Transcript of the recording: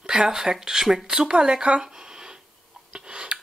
Perfekt, schmeckt super lecker.